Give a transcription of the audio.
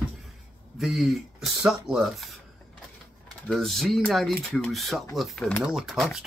The Sutliff, the Z92 Sutliff Vanilla Custard.